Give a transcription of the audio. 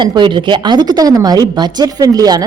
போயிட்டு இருக்கு. அதுக்கு தகுந்த மாதிரி பட்ஜெட் ஃப்ரெண்ட்லியான.